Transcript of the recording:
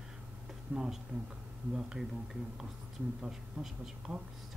12، donc باقي، donc إلا نقصت 18 12 غتبقى.